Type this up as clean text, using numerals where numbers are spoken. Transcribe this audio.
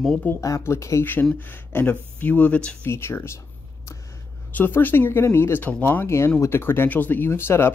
Mobile application and a few of its features. So the first thing you're going to need is to log in with the credentials that you have set up.